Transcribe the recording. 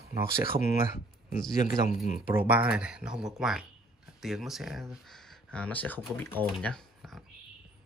Nó sẽ không, riêng cái dòng Pro 3 này, nó không có quạt, tiếng nó sẽ không có bị ồn nhá. Đó.